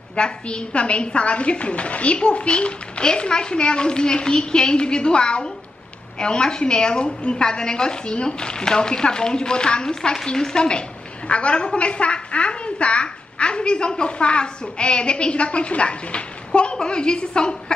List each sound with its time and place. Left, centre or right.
0.1 s a woman's voice: left